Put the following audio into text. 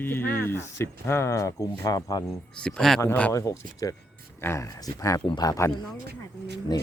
15 กุมภาพันธ์ 15กุมภา 2567 15 กุมภาพันธ์ น้องก็ถ่ายตรงนี้ นี่